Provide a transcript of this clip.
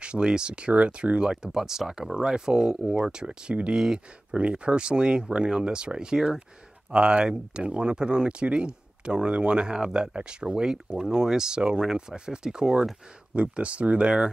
Actually secure it through like the buttstock of a rifle or to a QD. For me personally, running on this right here, I didn't want to put it on a QD. Don't really want to have that extra weight or noise, so ran 550 cord, looped this through there.